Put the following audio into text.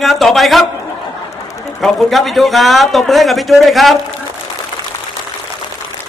งามต่อไปครับ ขอบคุณครับพี่จูครับตบมือให้กับพี่จูด้วยครับ